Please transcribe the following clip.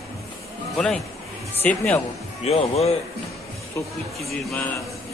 Bu ne? Sepmi ya bu? Yo'q, bu tok 220.